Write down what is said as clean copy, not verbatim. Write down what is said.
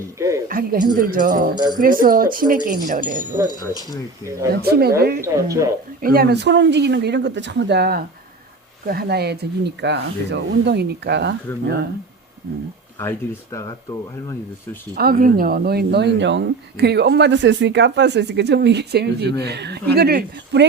하기가 힘들죠. 그래서 치매 게임이라고 그래요. 아, 치매 게임. 치매를 왜냐하면 손 움직이는 거 이런 것도 전부 다 그 하나의 저기니까, 그죠? 운동이니까. 그러면 아이들이 쓰다가 또 할머니도 쓸 수 있고. 아, 그럼요. 노인용. 그리고 엄마도 썼으니까 아빠도 썼으니까 전부 이게 재미지. 요즘에 이거를 브레이크.